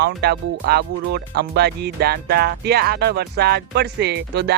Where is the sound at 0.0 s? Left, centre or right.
Right.